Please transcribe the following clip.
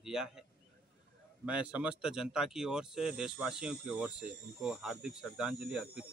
दिया है। मैं समस्त जनता की ओर से, देशवासियों की ओर से उनको हार्दिक श्रद्धांजलि अर्पित।